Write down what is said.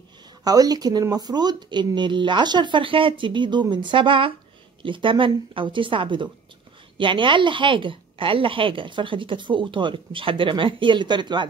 هقولك ان المفروض ان ال10 فرخات يبيضوا من 7 ل8 أو 9 بيضات، يعني أقل حاجة. أقل حاجة. الفرخه دي كانت فوق وطارت، مش حد رماها، هي اللي طارت لوحدها.